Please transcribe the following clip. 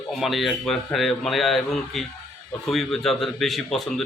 মানে একবার মানে এবং কি খুবই যাদের বেশি পছন্দ।